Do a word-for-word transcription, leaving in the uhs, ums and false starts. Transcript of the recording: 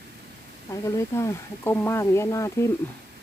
ไปกันเลยค่ะ ก้มมากเงี้ยหน้าทิ่ม